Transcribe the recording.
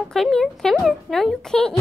Come here, come here. No, you can't.